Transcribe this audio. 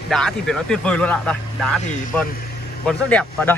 Đá thì phải nói tuyệt vời luôn ạ. Đây, đá thì vân rất đẹp. Và đây.